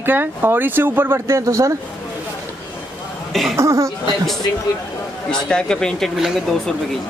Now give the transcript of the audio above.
ठीक है, और इससे ऊपर बढ़ते हैं तो सर इस टाइप के प्रिंटेड मिलेंगे 200 रुपये के।